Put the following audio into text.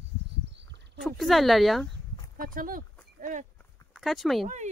Çok güzeller ya. Kaçalım. Evet. Kaçmayın.